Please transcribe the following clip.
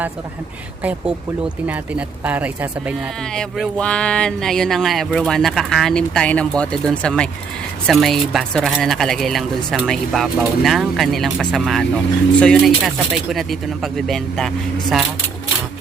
Basurahan. Kaya pupulutin natin at para isasabay na natin. Everyone, ayun na nga everyone, naka-anim tayo ng bote doon sa may basurahan na nakalagay lang doon sa may ibabaw ng kanilang pasamano. So yun ay isasabay ko na dito ng pagbebenta sa.